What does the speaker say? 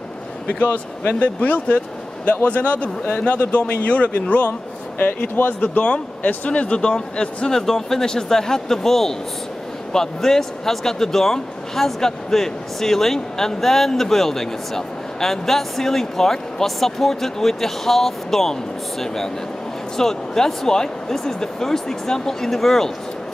Because when they built it, that was another dome in Europe, in Rome. It was the dome. As soon as dome finishes, they had the walls. But this has got the dome, has got the ceiling, and then the building itself. And that ceiling part was supported with the half domes around it. So that's why this is the first example in the world.